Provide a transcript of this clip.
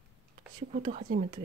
仕事始めた。